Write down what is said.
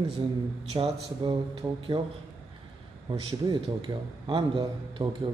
And chats about Tokyo or Shibuya, Tokyo. I'm the Tokyo.